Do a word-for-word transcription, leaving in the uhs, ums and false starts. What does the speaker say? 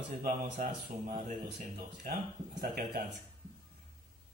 Entonces vamos a sumar de dos en dos, ¿ya? Hasta que alcance.